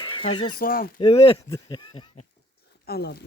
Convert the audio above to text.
Taze soğan. Evet. Al abla.